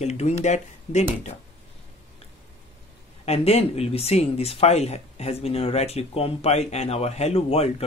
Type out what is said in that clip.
Doing that, then enter, and then we'll be seeing this file has been rightly compiled and our hello world.